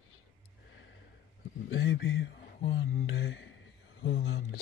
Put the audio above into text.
Maybe one day you'll understand.